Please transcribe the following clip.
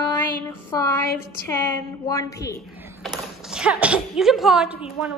9, 5, 10, 1P. You can pause if you want to.